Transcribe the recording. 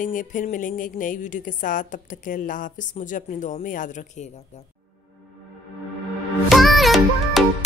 फिर मिलेंगे एक नई वीडियो के साथ, तब तक के अल्लाह हाफिज़। मुझे अपनी दुआ में याद रखिएगा।